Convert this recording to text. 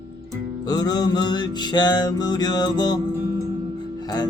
울음을 참으려고.